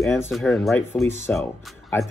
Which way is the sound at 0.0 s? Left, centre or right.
Centre.